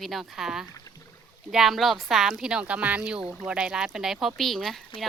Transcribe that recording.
พี่น้องคะ ยามรอบสามพี่น้องกะมานอยู่ บ่ได้หลายปานใด พอปิ้งนะพี่น้